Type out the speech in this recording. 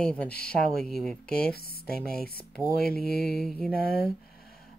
Even shower you with gifts. They may spoil you, you know.